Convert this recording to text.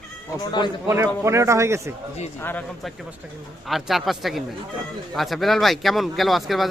15টা হয়ে গেছে। জি জি। আর এখন 4টে 5টা কিনবো। আর 4-5টা কিনবেন। আচ্ছা বেলাল ভাই, কেমন গেল আজকের বাজার?